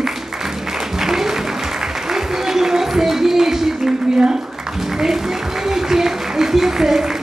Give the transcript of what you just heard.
Ve sunucumuz sevgili eşi Duygu'ya, destekleri için Ekin Ses.